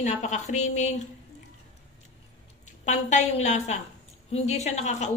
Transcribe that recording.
Napaka-creamy. Pantay yung lasa. Hindi siya nakakauwi.